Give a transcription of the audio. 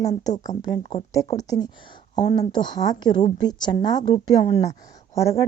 ಅಂತೂ ಕಂಪ್ಲೇಂಟ್ ಕೊಟ್ಟೇ ಕೊಡ್ತೀನಿ. ಅವನಂತೂ ಹಾಕಿ ರುಬ್ಬಿ, ಚೆನ್ನಾಗಿ ರುಬ್ಬಿ ಅವನ್ನ ಹೊರಗಡೆ.